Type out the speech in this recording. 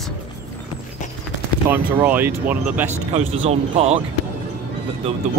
Time to ride one of the best coasters on park, the